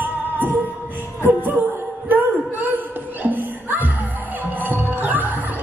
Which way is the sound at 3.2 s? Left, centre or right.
Right.